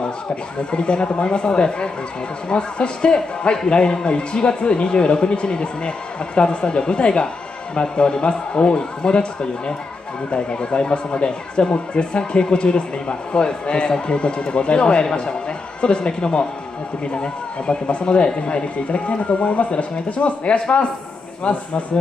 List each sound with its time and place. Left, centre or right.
0.7 s a man's voice: left